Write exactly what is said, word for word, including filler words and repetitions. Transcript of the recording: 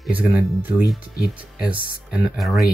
It's gonna delete it as an array.